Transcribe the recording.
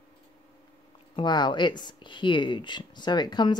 Wow, it's huge. So it comes